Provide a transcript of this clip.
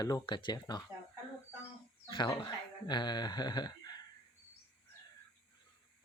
ลุกก็เจ็บเนาะ เจ้า ถ้าลุกต้อง ครับ ตั้งใจก่อน เออ